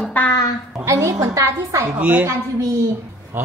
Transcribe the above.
ตา อันนี้ขนตาที่ใส่ออกรายการทีวี。